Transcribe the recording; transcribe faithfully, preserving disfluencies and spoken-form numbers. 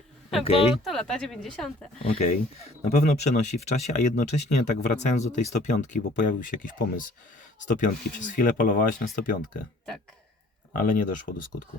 Okej. Bo to lata dziewięćdziesiąte. Okej. Na pewno przenosi w czasie, a jednocześnie tak wracając do tej sto piątki, bo pojawił się jakiś pomysł sto piątki. Przez chwilę polowałaś na sto piątkę. Tak. Ale nie doszło do skutku.